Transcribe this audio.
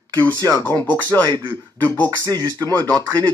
Qui est aussi un grand boxeur, et de boxer justement et d'entraîner.